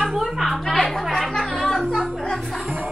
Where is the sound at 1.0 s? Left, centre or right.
Centre.